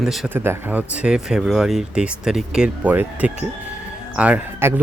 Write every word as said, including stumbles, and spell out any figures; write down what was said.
আমাদের সাথে দেখা হচ্ছে ফেব্রুয়ারির তেইশ তারিখের পরের থেকে। আর এক।